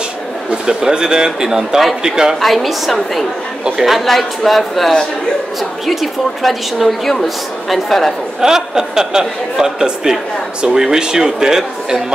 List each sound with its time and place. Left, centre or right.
0.7 s speech: centre
2.4 s a woman's voice: centre
8.4 s speech: centre